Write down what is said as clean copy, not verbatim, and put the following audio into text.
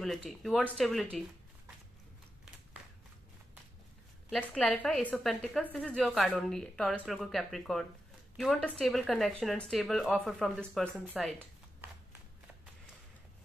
You want stability. Let's clarify Ace of Pentacles. This is your card only, Taurus, Virgo, Capricorn. You want a stable connection and stable offer from this person's side.